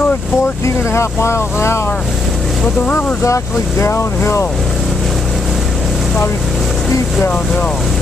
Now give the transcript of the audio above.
Doing 14 and a half miles an hour, but the river's actually downhill. I mean, steep downhill.